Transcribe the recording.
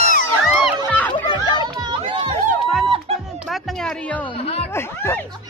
Paano, ba't nangyari yun?